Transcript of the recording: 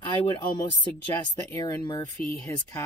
I would almost suggest the Erin Murphy, His